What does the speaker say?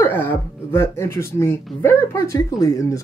Another app that interests me very particularly in this